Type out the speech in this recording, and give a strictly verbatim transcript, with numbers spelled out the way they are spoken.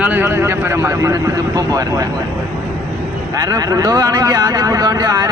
എന്റെ പരം മദീനത്തേക്ക് ഇപ്പം പോരണ്ട. കാരണം കൊണ്ടുപോവുകയാണെങ്കിൽ ആദ്യം കൊണ്ടുപോകേണ്ട.